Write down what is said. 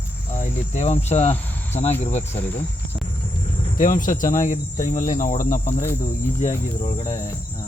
ಇಲ್ಲಿ ತೇವಾಂಶ ಚೆನ್ನಾಗಿರ್ಬೇಕು ಸರ್. ಇದು ತೇವಾಂಶ ಚೆನ್ನಾಗಿದ್ದ ಟೈಮಲ್ಲಿ ನಾವು ಹೊಡೆದ್ನಪ್ಪ ಅಂದರೆ ಇದು ಈಸಿಯಾಗಿ ಇದ್ರೊಳಗಡೆ.